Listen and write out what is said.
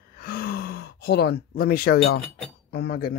Hold on. Let me show y'all. Oh my goodness.